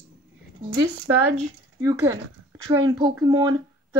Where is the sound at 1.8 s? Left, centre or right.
Centre.